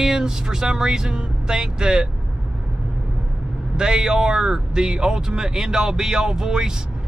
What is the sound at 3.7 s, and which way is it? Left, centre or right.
Speech, centre.